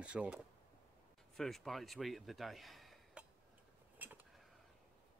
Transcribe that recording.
At all. First bite to eat of the day.